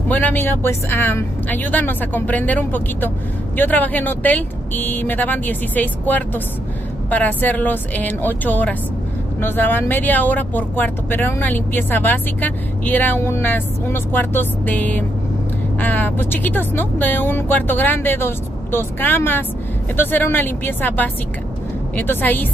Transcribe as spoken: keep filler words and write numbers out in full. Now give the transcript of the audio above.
Bueno, amiga, pues um, ayúdanos a comprender un poquito. Yo trabajé en hotel y me daban dieciséis cuartos para hacerlos en ocho horas. Nos daban media hora por cuarto, pero era una limpieza básica y era unas, unos cuartos de, uh, pues chiquitos, ¿no? De un cuarto grande, dos, dos camas. Entonces era una limpieza básica. Entonces ahí